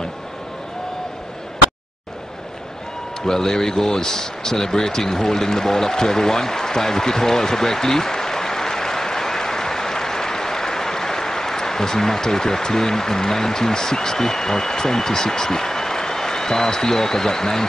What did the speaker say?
Well, there he goes, celebrating, holding the ball up to everyone. 5-wicket haul for Brett Lee. Doesn't matter if you're playing in 1960 or 2060. Fast the Yorkers at 9.